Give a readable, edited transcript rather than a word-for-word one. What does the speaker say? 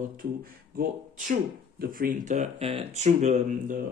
To go through the printer, through the